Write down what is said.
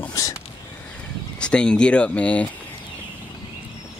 This thing can get up, man.